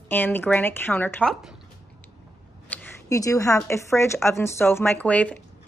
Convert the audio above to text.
and the granite countertop. You do have a fridge, oven, stove, microwave,